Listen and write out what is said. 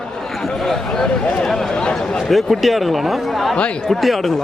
ஏ குட்டி ஆடுங்களாண்ணா? குட்டி ஆடுங்களா?